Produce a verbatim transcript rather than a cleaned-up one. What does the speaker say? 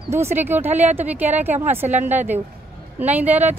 दूसरे के उठा लिया तो भी कह रहा है कि हमारा सिलेंडर दो, नहीं दे रहे।